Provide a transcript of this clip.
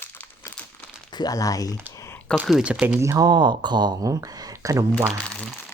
คืออะไร ก็คือจะเป็นยี่ห้อของขนมหวาน